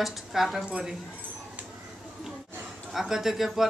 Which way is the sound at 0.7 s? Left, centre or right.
Centre.